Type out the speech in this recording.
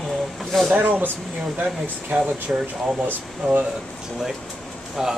You know, that almost, you know, that makes the Catholic Church almost a clique.